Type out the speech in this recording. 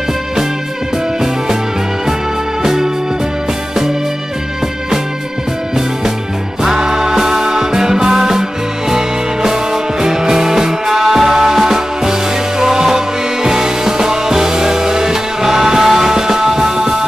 Ma nel mattino che verrà il tuo viso splenderà.